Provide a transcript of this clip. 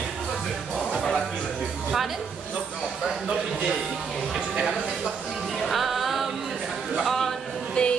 Pardon? On the